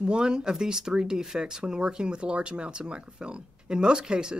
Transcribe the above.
One of these three defects when working with large amounts of microfilm. In most cases,